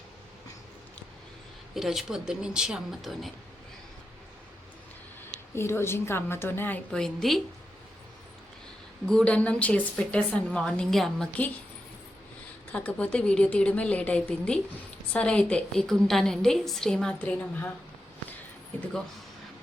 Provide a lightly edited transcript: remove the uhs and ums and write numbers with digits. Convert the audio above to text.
ఈరోజు పొద్దున్నుంచి అమ్మతోనే, ఈరోజు ఇంకా అమ్మతోనే అయిపోయింది. గూడన్నం చేసి పెట్టేశాను మార్నింగే అమ్మకి. కాకపోతే వీడియో తీయడమే లేట్ అయిపోయింది. సరే అయితే ఇక ఉంటానండి. శ్రీమాత్రే నమః. ఇదిగో.